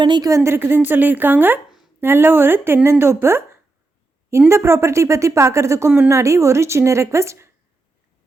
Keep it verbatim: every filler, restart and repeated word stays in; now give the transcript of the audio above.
விற்பனைக்கு வந்திருக்குதுன்னு சொல்லியிருக்காங்க. நல்ல ஒரு தென்னந்தோப்பு. இந்த ப்ராப்பர்ட்டி பற்றி பார்க்குறதுக்கு முன்னாடி ஒரு சின்ன ரெக்வஸ்ட்.